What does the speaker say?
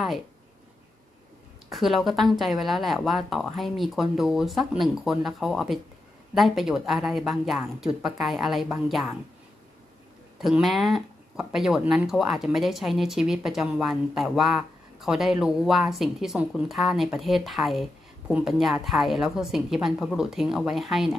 คือเราก็ตั้งใจไว้แล้วแหละว่าต่อให้มีคนดูสักหนึ่งคนแล้วเขาเอาไป ได้ประโยชน์อะไรบางอย่าง จุดประกายอะไรบางอย่าง ถึงแม้ประโยชน์นั้นเขาอาจจะไม่ได้ใช้ในชีวิตประจำวัน แต่ว่าเขาได้รู้ว่าสิ่งที่ทรงคุณค่าในประเทศไทย ภูมิปัญญาไทย แล้วก็สิ่งที่บรรพบุรุษทิ้งเอาไว้ให้เนี่ย